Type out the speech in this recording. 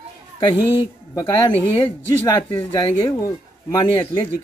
कहीं बकाया नहीं है। जिस रास्ते से जाएंगे वो माननीय अखिलेश जी।